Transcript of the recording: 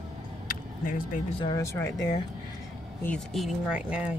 There's baby Zaurus right there. He's eating right now.